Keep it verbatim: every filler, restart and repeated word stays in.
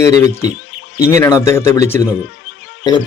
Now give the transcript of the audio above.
വ്യക്തി, ഇങ്ങനെയാണ് അദ്ദേഹത്തെ വിളിച്ചിരുന്നത്.